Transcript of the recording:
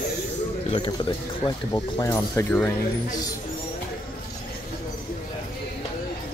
You're looking for the collectible clown figurines.